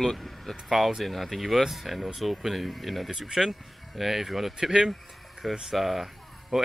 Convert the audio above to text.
Upload the files in Thingiverse and also put it in the description. And then if you want to tip him, because well,